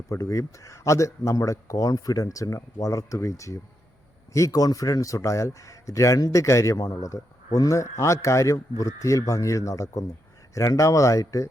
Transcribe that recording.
പ്പെടുകയും അത് നമ്മുടെ കോൺഫിഡൻസിനെ വളർത്തുകയും ചെയ്യും. ഈ കോൺഫിഡൻസ് ഉണ്ടായാൽ രണ്ട് കാര്യമാണുള്ളത്. ഒന്ന്, ആ കാര്യം വൃത്തിയിൽ ഭംഗിയിൽ നടക്കുന്നു. രണ്ടാമതായിട്ട്,